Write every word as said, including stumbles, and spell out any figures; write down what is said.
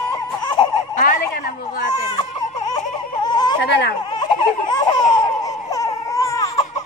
Halika na, bubuhatin na. Sana lang.